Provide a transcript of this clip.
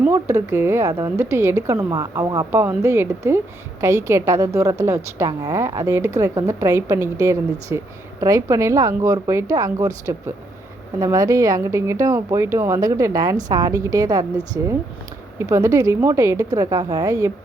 Remote இருக்குது, அதை வந்துட்டு எடுக்கணுமா. அவங்க அப்பா வந்து எடுத்து கைக்கு எட்டாத தூரத்தில் வச்சுட்டாங்க. அதை எடுக்கிறதுக்கு வந்து ட்ரை பண்ணிக்கிட்டே இருந்துச்சு. ட்ரை பண்ணையில் அங்கே ஒரு போயிட்டு அங்கே ஒரு ஸ்டெப்பு, அந்த மாதிரி அங்கிட்டும் இங்கிட்டும் போயிட்டும் வந்துக்கிட்டு டான்ஸ் ஆடிக்கிட்டே தான் இருந்துச்சு. இப்போ வந்துட்டு ரிமோட்டை எடுக்கிறதுக்காக.